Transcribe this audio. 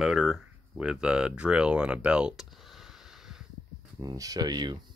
Motor with a drill and a belt and show you.